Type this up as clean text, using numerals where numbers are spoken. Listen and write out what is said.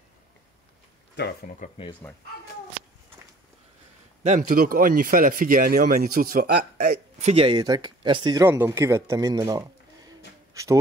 Telefonokat nézd meg. Nem tudok annyi fele figyelni, amennyi cucc van. Figyeljétek, ezt így random kivettem innen a.